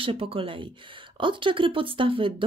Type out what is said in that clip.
Po kolei. Od czakry podstawy do